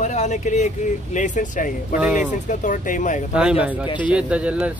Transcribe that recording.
आने के लिए एक लाइसेंस चाहिए, बट लाइसेंस का थोड़ा टाइम आएगा। टाइम आएगा। अच्छा, ये दजल्ला।